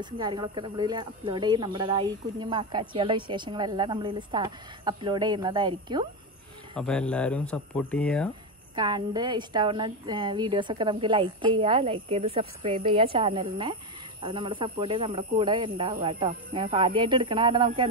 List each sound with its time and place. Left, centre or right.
0.0 s speech: centre
6.8 s speech: centre
8.7 s speech: centre